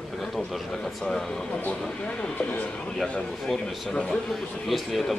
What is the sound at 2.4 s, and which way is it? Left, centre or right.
Speech, left.